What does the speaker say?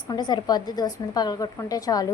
సరిపోద్ది, దోశ మీద పగలగొట్టుకుంటే చాలు.